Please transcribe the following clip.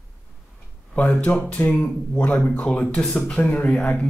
By adopting what I would call a disciplinary